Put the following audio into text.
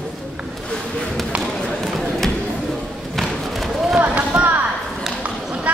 О, давай!